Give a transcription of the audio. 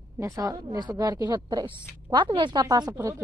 Nesse lugar aqui já três, quatro vezes que ela passa por aqui.